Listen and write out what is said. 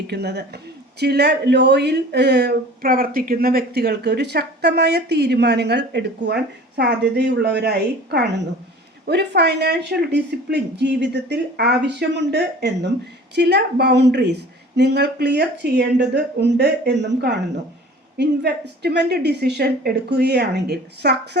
ചില ലോയിൽ പ്രവർത്തിക്കുന്ന വ്യക്തികൾക്ക് ഒരു ശക്തമായ തീരുമാനങ്ങൾ എടുക്കുവാൻ സാധ്യതയുള്ളവരായി കാണുന്നു. ഒരു ഫൈനാൻഷ്യൽ ഡിസിപ്ലിൻ ജീവിതത്തിൽ ആവശ്യമുണ്ട് എന്നും ചില ബൗണ്ടറീസ് നിങ്ങൾ ക്ലിയർ ചെയ്യേണ്ടത് ഉണ്ട് എന്നും കാണുന്നു. ഇൻവെസ്റ്റ്മെൻറ്റ് ഡിസിഷൻ എടുക്കുകയാണെങ്കിൽ സക്സസ്.